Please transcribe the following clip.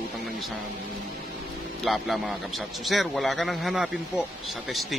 Lutang ng isang plapla, mga kabsat. So sir, wala ka nang hanapin po sa testing.